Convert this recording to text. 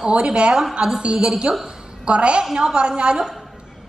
ഒരു വേഗം അത് സ്വീകരിക്കും. കുറേ നോ പറഞ്ഞാലും.